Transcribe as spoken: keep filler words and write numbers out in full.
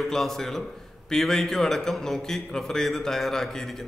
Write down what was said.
ക്ലാസ്സുകളും P Y Q അടക്കം നോക്കി റെഫർ ചെയ്ത് തയ്യാറാക്കിയിരിക്കുന്നത്.